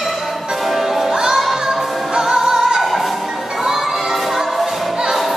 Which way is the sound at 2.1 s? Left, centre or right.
Centre.